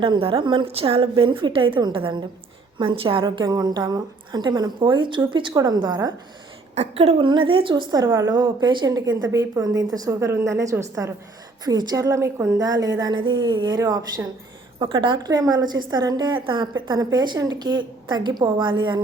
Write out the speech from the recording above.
ద్వారా మనకు చాలా బెనిఫిట్ అయితే ఉంటుందండి. మంచి ఆరోగ్యంగా ఉంటాము. అంటే మనం పోయి చూపించుకోవడం ద్వారా అక్కడ ఉన్నదే చూస్తారు వాళ్ళు. పేషెంట్కి ఇంత బీపీ ఉంది, ఇంత షుగర్ ఉందనే చూస్తారు. ఫ్యూచర్లో మీకు ఉందా లేదా అనేది వేరే ఆప్షన్. ఒక డాక్టర్ ఏం ఆలోచిస్తారంటే తన పేషెంట్కి తగ్గిపోవాలి అని.